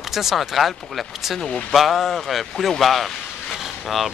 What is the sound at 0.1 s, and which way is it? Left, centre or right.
Speech, centre.